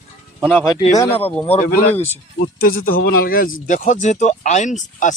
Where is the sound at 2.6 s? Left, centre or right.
Left.